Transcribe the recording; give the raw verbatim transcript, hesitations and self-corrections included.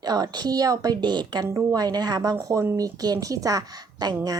เที่ยวไปเดทกันด้วยนะคะ บางคนมีเกณฑ์ที่จะแต่งงาน